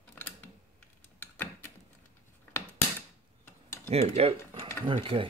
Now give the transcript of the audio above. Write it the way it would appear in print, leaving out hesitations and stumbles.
There we go. Okay.